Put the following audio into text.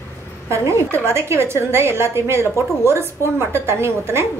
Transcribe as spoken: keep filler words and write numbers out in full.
பாருங்க, இப்போ வதக்கி வச்சுருந்த எல்லாத்தையுமே இதில் போட்டு ஒரு ஸ்பூன் மட்டும் தண்ணி ஊற்றினேன்.